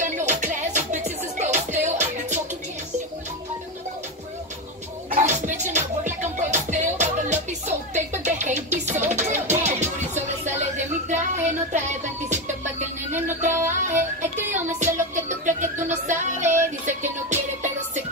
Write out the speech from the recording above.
Got no class, you bitches is broke still. I be talking cash shit while I'm popping my gold grill. I'm a whole rich bitch and I work like I'm broke still. All the love be so fake, but the hate be so real. El booty sobresale de mi traje, no traje panticito pa' que el nene no trabaje. Es que yo me sé lo que tú crees que tú no sabes. Dice que no quiere, pero sé.